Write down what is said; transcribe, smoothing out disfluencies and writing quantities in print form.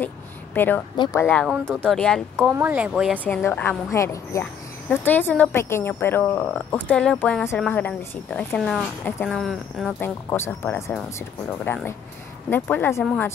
Pero después le hago un tutorial cómo les voy haciendo a mujeres, ya. Lo estoy haciendo pequeño, pero ustedes lo pueden hacer más grandecito. Es que no tengo cosas para hacer un círculo grande. Después le hacemos así.